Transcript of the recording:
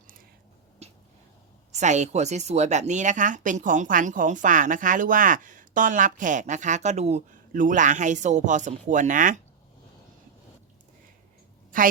ใส่ขวดสวยๆแบบนี้นะคะ เป็นของขวัญของฝากนะคะ หรือว่าต้อนรับแขกนะคะ ก็ดูหรูหราไฮโซพอสมควรนะ ใคร